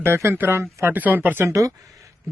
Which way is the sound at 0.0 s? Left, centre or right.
Right.